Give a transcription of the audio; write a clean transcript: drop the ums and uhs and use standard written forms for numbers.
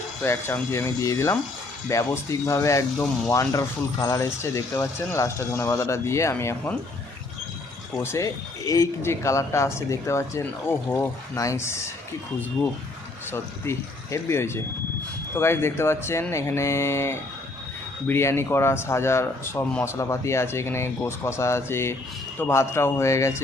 তো এক চামচি আমি দিয়ে দিলাম। ব্যবস্থিকভাবে একদম ওয়ান্ডারফুল কালার এসছে, দেখতে পাচ্ছেন। লাস্টে ধনেপাতাটা দিয়ে আমি এখন কষে এই যে কালারটা আসছে দেখতে পাচ্ছেন, ও হো নাইস, কি খুশবু, সত্যি হেভি হয়েছে। তো গাইস দেখতে পাচ্ছেন এখানে বিরিয়ানি করা সাজার সব মশলাপাতি আছে, এখানে গোশ কষা আছে, তো ভাতটাও হয়ে গেছে।